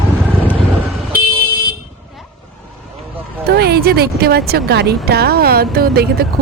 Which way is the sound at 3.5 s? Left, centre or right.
Right.